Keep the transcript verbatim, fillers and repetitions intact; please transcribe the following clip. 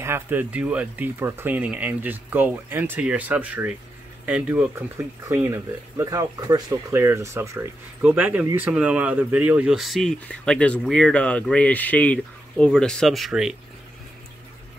Have to do a deeper cleaning and just go into your substrate and do a complete clean of it. Look how crystal clear is the substrate. Go back and view some of my other videos. You'll see like this weird uh, grayish shade over the substrate.